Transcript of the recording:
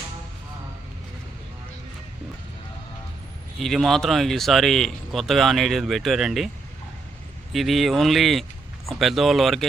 ఇది మాత్రం ఈసారి కొత్తగా అనేది పెట్టారండి. ఇది ఓన్లీ పెద్దవాళ్ళ వరకే.